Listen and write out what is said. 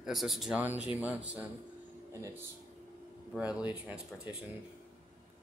This is John G. Munson, and it's Bradley Transportation.